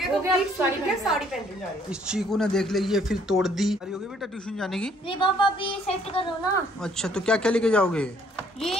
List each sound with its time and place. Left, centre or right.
0.0 s a woman's voice: centre
5.0 s a woman's voice: centre
6.8 s speech: centre